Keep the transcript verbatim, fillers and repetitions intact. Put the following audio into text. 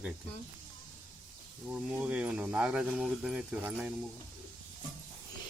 ಐತಿ. ಇವಳು ಮೂಗು, ಇವನು ನಾಗರಾಜನ ಮೂಗಿದ್ದಂಗೆ ಐತಿ, ಇವ್ರ ಅಣ್ಣ ಏನು ಮೂಗು.